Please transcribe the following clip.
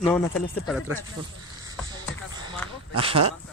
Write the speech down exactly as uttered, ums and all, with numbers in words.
No, Natalia, este para atrás, por favor. Ajá.